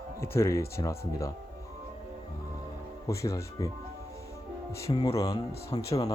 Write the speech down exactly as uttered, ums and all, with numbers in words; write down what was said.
이틀이 지났습니다. 어, 보시다시피 식물은 상처가